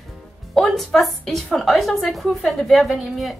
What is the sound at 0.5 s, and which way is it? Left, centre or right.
A woman's voice, centre.